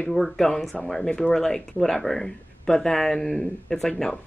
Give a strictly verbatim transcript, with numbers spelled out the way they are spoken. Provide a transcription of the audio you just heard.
Maybe we're going somewhere. Maybe we're like, whatever. But then it's like, no.